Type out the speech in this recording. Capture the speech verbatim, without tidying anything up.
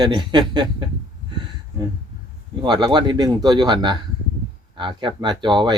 นี่ มีหอดรางวัลที่หนึ่งตัวอยู่หันนะ อ่าแคปหน้าจอไว้